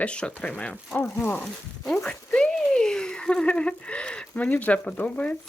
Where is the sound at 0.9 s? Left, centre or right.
Left.